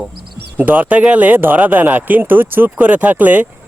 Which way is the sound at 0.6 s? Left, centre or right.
Right.